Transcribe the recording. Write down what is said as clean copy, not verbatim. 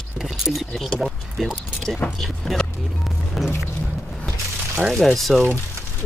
Alright guys, so